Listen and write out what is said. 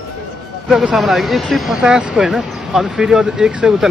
पूजाको सामान आएको 150को होइन, अन्त फेरि अझ 100 उता।